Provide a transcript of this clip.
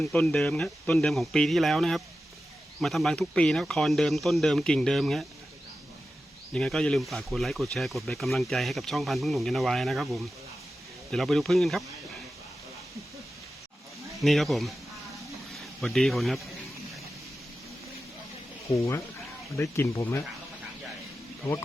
ต้นเดิมครับต้นเดิมของปีที่แล้วนะครับ มาทำรังทุกปีนะคอนเดิมต้นเดิมกิ่งเดิมฮะ ยังไงก็อย่าลืมฝากกดไลค์กดแชร์กดเป็นกำลังใจให้กับช่องพันธุ์พึ่งหลวงยานนาวายนะครับผม เดี๋ยวเราไปดูผึ้งกันครับ นี่ครับผม สวัสดีคนครับ โหฮะได้กลิ่นผมฮะ เพราะว่า